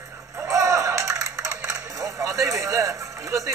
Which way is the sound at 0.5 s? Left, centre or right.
Right.